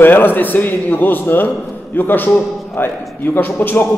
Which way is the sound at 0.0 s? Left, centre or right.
Left.